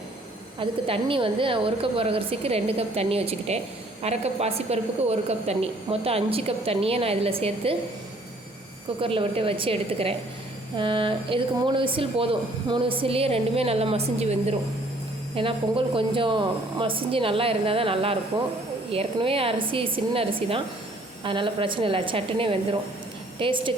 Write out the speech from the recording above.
அதுக்கு தண்ணி வந்து நான் 1 கப் வரகரிசிக்கு 2 கப் தண்ணி வச்சுக்கிட்டேன். அரை கப் பாசிப்பருப்புக்கு 1 கப் தண்ணி, மொத்தம் 5 கப் தண்ணியை நான் இதில் சேர்த்து குக்கரில் விட்டு வச்சு எடுத்துக்கிறேன். இதுக்கு 3 விசில் போதும். 3 விசில்லையே ரெண்டுமே நல்லா மசிஞ்சு வெந்துடும். ஏன்னா பொங்கல் கொஞ்சம் மசிஞ்சு நல்லா இருந்தால் தான் நல்லாயிருக்கும். ஏற்கனவே அரிசி சின்ன அரிசி தான், அதனால் பிரச்சனை இல்லை, சட்டுனே வெந்துடும். டேஸ்ட்டு.